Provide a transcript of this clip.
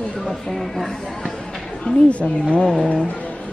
My friend one. He needs a mug.